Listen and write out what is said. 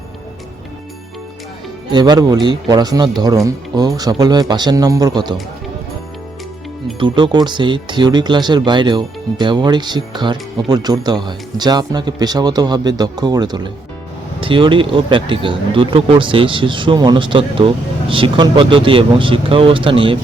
এবার বলি পড়াশোনার ধরন ও সফলভাবে পাশের নম্বর কত। দুটো কোর্সেই থিওরি ক্লাসের বাইরেও ব্যবহারিক শিক্ষার ওপর জোর দেওয়া হয়, যা আপনাকে পেশাগতভাবে দক্ষ করে তোলে। থিওরি ও প্র্যাকটিক্যাল দুটো কোর্সেই শিশু মনস্তত্ত্ব, শিক্ষণ পদ্ধতি এবং শিক্ষা ব্যবস্থা নিয়ে।